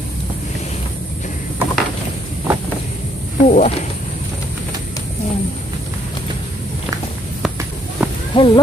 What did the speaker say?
Wah. Ayan. Hello.